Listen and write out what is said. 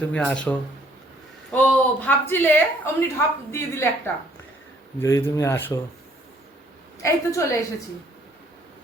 তুমি আসো। ও ভাবছিলে অমনি ঢপ দিয়ে দিলে একটা। যদি তুমি আসো। এই তো চলে এসেছি।